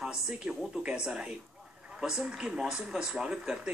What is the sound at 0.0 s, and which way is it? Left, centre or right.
A woman's voice, centre.